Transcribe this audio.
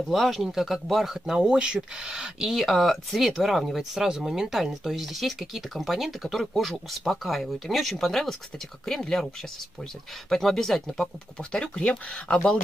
Влажненькая, как бархат на ощупь. И цвет выравнивается сразу моментально. То есть здесь есть какие-то компоненты, которые кожу успокаивают. И мне очень понравилось, кстати, как крем для рук сейчас использовать. Поэтому обязательно покупку повторю. Крем обалденный.